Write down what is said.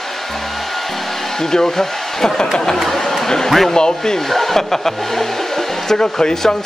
你给我看，有毛病。这个可以上。